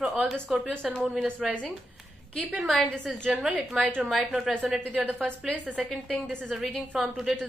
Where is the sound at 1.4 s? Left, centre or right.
Centre.